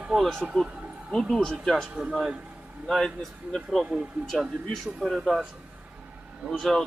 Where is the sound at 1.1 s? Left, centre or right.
Centre.